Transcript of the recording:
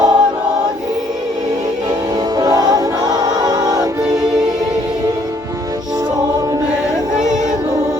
Ворогів прогнати, щоб не гинули.